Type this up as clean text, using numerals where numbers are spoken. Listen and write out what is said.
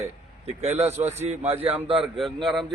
ते कैलासवासी माजी आमदार गंगारामजी.